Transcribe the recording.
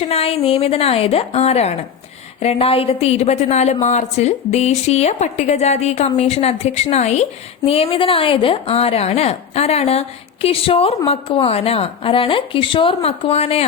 അധ്യക്ഷനായി നിയമിതനായത് ആരാണ്? 2024 മാർച്ചിൽ ദേശീയ പട്ടികജാതി കമ്മീഷൻ അധ്യക്ഷനായി നിയമിതനായത് ആരാണ്? ആരാണ്? കിഷോർ മക്വാന. ആരാണ്? കിഷോർ മക്വാന.